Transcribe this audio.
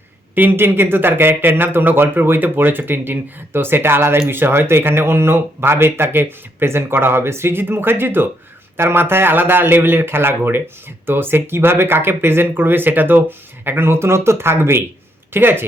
Tintin কিন্তু তার ক্যারেক্টারের নাম, তোমরা গল্পের বইতে পড়েছো টিনটিন, তো সেটা আলাদা বিষয়, হয়তো এখানে অন্যভাবে তাকে প্রেজেন্ট করা হবে। সৃজিত মুখার্জি তো তার মাথায় আলাদা লেভেলের খেলা ঘোরে, তো সে কিভাবে কাকে প্রেজেন্ট করবে সেটা তো একটা নতুনত্ব থাকবেই, ঠিক আছে।